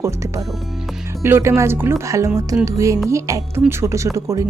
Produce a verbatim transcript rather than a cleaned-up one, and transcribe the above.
করতে পারো। লোটে মাছগুলো ভালো মতন ধুয়ে নিয়ে একদম ছোট ছোট করে।